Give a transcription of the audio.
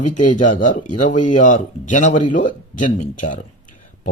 రవితేజ గారు 26 జనవరిలో జన్మించారు.